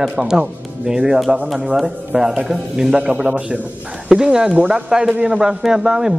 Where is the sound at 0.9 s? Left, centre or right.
Right.